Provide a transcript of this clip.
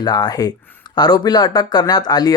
आहे. आरोपीला अटक करण्यात आली.